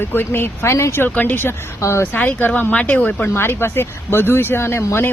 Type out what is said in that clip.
કોઈકની financial condition સારી કરવા માટે હોય, પણ મારી પાસે બધુંય છે અને મને.